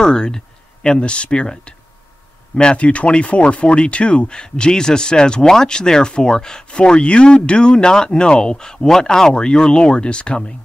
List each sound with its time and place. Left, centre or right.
0.0 s speech: centre
6.8 s speech: left